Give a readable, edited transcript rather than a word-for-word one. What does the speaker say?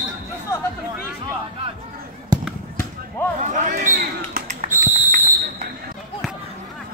Lo so, tanto li fischia.